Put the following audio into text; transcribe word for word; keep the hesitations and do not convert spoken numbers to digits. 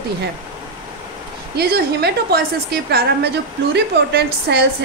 हैं। ये जो हिमेटोपोइसिस के प्रारंभ में जो प्लूरिपोटेंट सेल्स।